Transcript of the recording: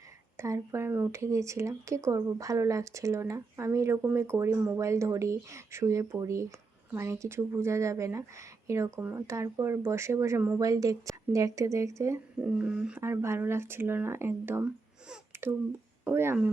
তারপর আমি উঠে গিয়েছিলাম, কী করব, ভালো লাগছিল না। আমি এরকমই করি, মোবাইল ধরি, শুয়ে পড়ি, মানে কিছু বোঝা যাবে না এরকম। তারপর বসে বসে মোবাইল দেখতে দেখতে আর ভালো লাগছিল না একদম। তো ওই আমি।